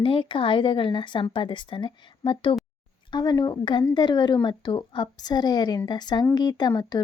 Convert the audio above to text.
ಅನೇಕ ಆಯುಧಗಳನ್ನ ಸಂಪಾದಿಸ್ತಾನೆ ಮತ್ತು ಅವನು ಗಂಧರ್ವರು ಮತ್ತು ಅಪ್ಸರೆಯರಿಂದ ಸಂಗೀತ ಮತ್ತು.